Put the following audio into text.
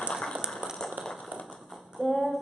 There.